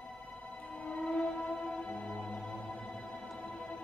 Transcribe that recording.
(no speech)